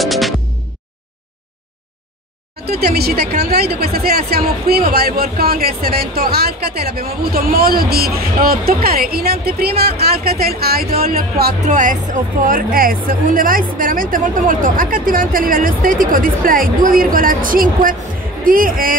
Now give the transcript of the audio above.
A tutti amici Tecnoandroid, questa sera siamo qui Mobile World Congress, evento Alcatel. Abbiamo avuto modo di toccare in anteprima Alcatel Idol 4S o 4S, un device veramente molto molto accattivante a livello estetico, display 2,5D e